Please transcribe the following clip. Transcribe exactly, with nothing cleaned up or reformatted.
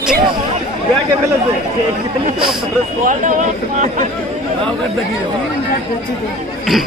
ব্যাকে ফেলেছে।